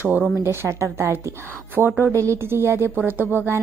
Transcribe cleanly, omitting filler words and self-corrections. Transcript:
ഷോറൂമിന്റെ shutter താഴ്ത്തി. Photo delete ചെയ്യാതെ പുറത്തുപോകാൻ.